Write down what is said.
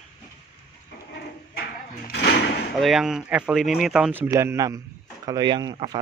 Kalau yang Evelyn ini tahun 96. Kalau yang